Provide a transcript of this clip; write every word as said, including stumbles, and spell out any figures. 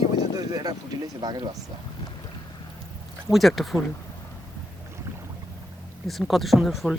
এটা ফুটে লেছে বাঘের বাচ্চা। ওই যে একটা ফুল, দেখছেন কত সুন্দর ফুল।